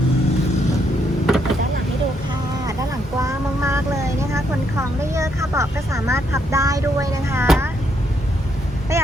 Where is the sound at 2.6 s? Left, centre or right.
Centre.